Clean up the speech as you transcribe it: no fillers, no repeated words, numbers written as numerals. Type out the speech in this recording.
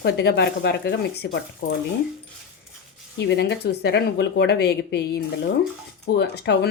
కొద్దిగా బరక బరకగా మిక్సీ పట్టుకోవాలి. ఈ విధంగా చూసారా, నువ్వులు కూడా వేగిపోయి ఇందులో స్టవ్.